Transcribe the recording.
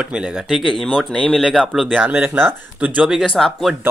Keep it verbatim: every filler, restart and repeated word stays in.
मिलेगा, ठीक है, इमोट नहीं मिलेगा, आप लोग ध्यान में रखना। तो जो भी गाइस आपको।